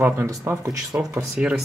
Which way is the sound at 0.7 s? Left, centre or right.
Right.